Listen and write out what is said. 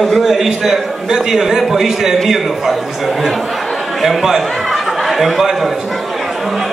Gruaja ishte, mbeti e ve, po ishte e mirë në fakt, ishte e mirë. E mbajtur, e mbajtur ishte.